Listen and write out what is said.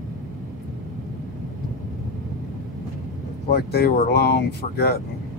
Looked like they were long forgotten.